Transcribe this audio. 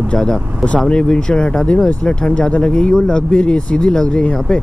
ज़्यादा। तो सामने विंडशील्ड हटा दी ना, इसलिए ठंड ज़्यादा लगेगी। वो लग भी रही है, सीधी लग रही है यहाँ पे।